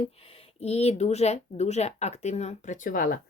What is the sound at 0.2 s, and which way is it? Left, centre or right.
A woman's voice, left.